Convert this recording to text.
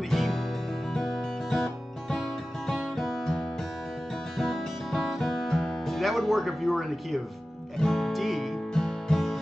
The E. See, that would work if you were in the key of D.